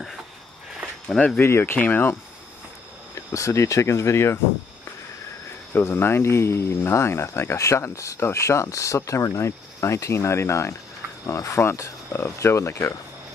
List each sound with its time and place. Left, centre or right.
1.4 s speech: left
3.3 s speech: left
5.7 s speech: left
12.1 s speech: left